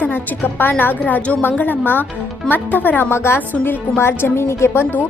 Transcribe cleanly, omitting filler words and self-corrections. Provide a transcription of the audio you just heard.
ಚಿಕ್ಕಪ್ಪ ನಾಗರಾಜು, ಮಂಗಳಮ್ಮ ಮತ್ತವರ ಮಗ ಸುನಿಲ್ ಕುಮಾರ್ ಜಮೀನಿಗೆ ಬಂದು.